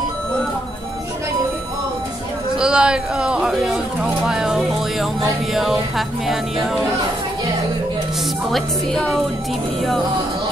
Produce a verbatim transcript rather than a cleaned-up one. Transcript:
So like, oh, Ario, Jolio, Holio, Mobio, Pac-Manio, Splixio, D P O.